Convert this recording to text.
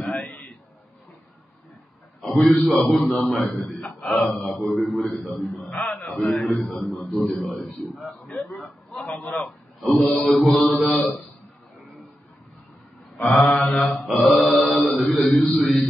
A ko Yusuf, a ko na ma yɛrɛ de. Aa, a ko i bɛ n wele ka taa min ma, a ko i bɛ n wele ka taa min ma, n t'o kɛbaga ye fiyewu. Allahu akbar. Qala. Ala nabila Yusuf.